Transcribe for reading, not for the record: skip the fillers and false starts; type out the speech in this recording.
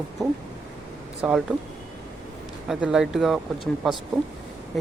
ఉప్పు, సాల్ట్, అయితే లైట్గా కొంచెం పసుపు.